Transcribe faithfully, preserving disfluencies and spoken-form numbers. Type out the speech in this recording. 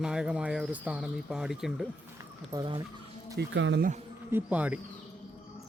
നിർണായകമായ ഒരു സ്ഥാനം ഈ പാടിക്കുണ്ട്. അപ്പോൾ അതാണ് ഈ കാണുന്ന ഈ പാടി.